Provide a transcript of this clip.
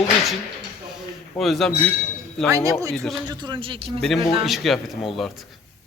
Olduğu için o yüzden büyük lavabo Ay ne bu iyidir. turuncu turuncu ikimiz birden. Benim bu iş kıyafetim oldu artık.